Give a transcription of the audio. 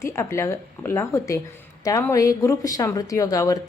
आपल्याला होते. त्यामुळे गुरुपुष्यामृत योगावरती.